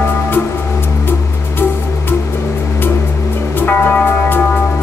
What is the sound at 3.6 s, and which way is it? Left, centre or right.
Music, left.